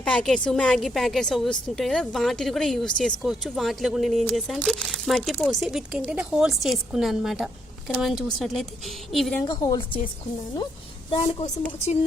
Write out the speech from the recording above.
Packets, Maggi packets అవి వస్తుంటాయి కదా, వాటిని కూడా యూస్ చేసుకోవచ్చు. వాటిలో కూడా నేను ఏం చేశాను అంటే మట్టి పోసి వీటికి ఏంటంటే హోల్స్ చేసుకున్నాను అనమాట. ఇక్కడ మనం చూసినట్లయితే ఈ విధంగా హోల్స్ చేసుకున్నాను. దానికోసం ఒక చిన్న